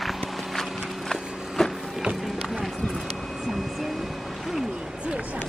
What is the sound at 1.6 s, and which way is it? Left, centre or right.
Printer, centre.